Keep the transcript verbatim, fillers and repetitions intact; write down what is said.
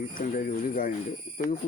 എന്തായാലും ഒരു കാര്യമുണ്ട്.